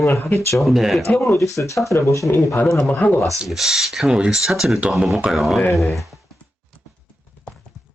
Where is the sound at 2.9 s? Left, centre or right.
Left.